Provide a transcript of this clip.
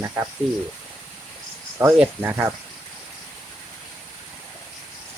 นะครับที่ ร้อยเอ็ดนะครับ